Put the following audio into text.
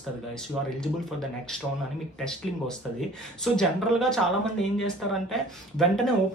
Guys, you are eligible for the next round అని మీకు test link వస్తుంది. So జనరల్గా చాలామంది ఏం చేస్తారంటే వెంటనే ఓపెన్